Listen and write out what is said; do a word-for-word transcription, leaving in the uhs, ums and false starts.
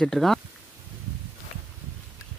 இருக்கான்.